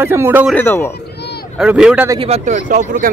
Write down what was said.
ସେ ମୁଣ୍ଡ ଘୁରେଇ ଦବ। ଏଠୁ ଭିଉଟା ଦେଖିପାରୁଥିବେ ଟପ୍ରୁ।